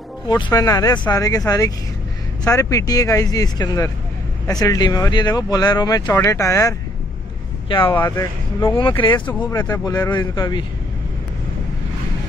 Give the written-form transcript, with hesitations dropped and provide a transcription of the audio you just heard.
Sportsman आ रहे हैं सारे के सारे, सारे PTA guys जी इसके अंदर SLT में। और ये देखो बोलेरो में चौड़े टायर, क्या बात है। लोगों में क्रेज तो खूब रहता है बोलेरो इनका भी।